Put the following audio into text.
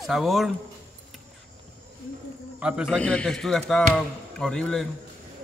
Sabor. A pesar que la textura está horrible.